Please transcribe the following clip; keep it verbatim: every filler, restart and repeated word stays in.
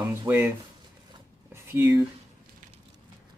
Comes with a few.